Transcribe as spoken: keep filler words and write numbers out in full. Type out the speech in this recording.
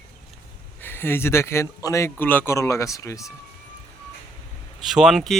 এই যে দেখেন অনেকগুলা করলা গাছ রয়েছে। সোয়ান কি?